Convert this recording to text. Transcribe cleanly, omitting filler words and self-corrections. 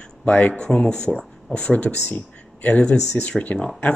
by chromophore of rhodopsin 11-cis retinal.